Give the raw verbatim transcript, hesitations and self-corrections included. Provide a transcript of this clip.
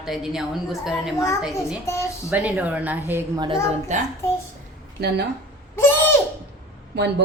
ಇದ್ದೀನಿ, ಅವನಿಗೋಸ್ಕರನೇ ಮಾಡ್ತಾ ಇದ್ದೀನಿ. ಬನ್ನಿ ನೋಡೋಣ ಹೇಗೆ ಮಾಡೋದು ಅಂತ. ನಾನು ಒಂದು.